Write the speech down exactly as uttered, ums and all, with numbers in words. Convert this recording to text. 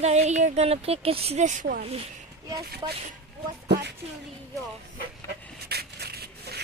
That you're gonna pick is this one. Yes, but it was actually yours.